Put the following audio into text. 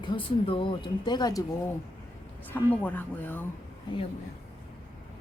겨순도 좀 떼가지고 삽목을 하고요. 하려고요.